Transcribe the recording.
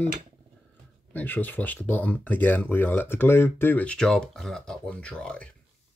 Make sure it's flush to the bottom. And again, we're going to let the glue do its job and let that one dry.